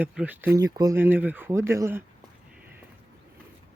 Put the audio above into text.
Я просто ніколи не виходила.